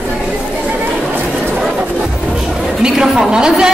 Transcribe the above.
Mikrofon na zem.